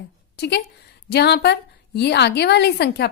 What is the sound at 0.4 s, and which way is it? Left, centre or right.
A woman's voice, left.